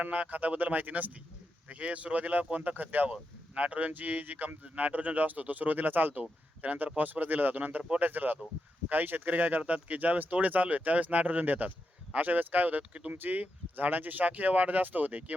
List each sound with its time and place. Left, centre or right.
0.0 s speech: right
3.1 s speech: right
7.8 s speech: right
8.0 s speech: right